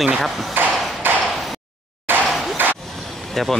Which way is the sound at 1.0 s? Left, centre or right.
Right.